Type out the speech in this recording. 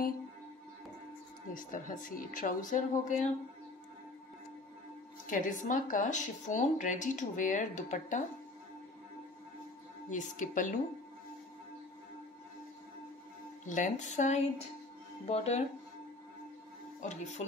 इस तरह से ये ट्राउजर हो गया। कैरिज्मा का chiffon ready to where दुपट्टा, ये इसके पल्लू, length side border और ये फुल।